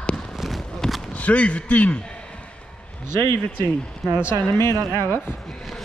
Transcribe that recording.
17. 17. Nou, dat zijn er meer dan 11.